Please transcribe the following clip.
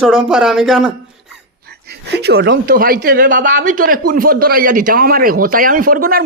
শরম পার আমি কেন? শরম তো পাইতে রে বাবা, আমি তোরে কুন পথ ধরাইয়া দিতাম? আমারে ক চাই, আমি পরগনার।